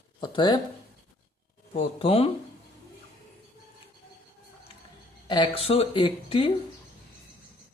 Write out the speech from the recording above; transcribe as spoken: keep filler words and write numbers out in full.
অতএব প্রথম একশো একটি।